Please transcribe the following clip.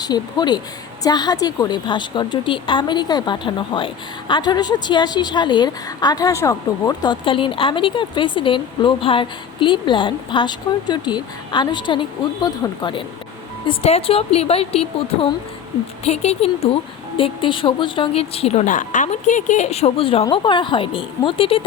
ভরে জাহাজে করে ভাস্কর্যটি আমেরিকায় পাঠানো হয়। 1886 সালের 28 অক্টোবর তৎকালীন আমেরিকার প্রেসিডেন্ট গ্লোভার ক্লিভল্যান্ড ভাস্কর্যটির আনুষ্ঠানিক উদ্বোধন করেন। Statue of liberty প্রথম থেকে কিন্তু দেখতে সবুজ রঙের ছিল না, এমনকি একে সবুজ রঙও করা হয়নি। মূর্তিটি।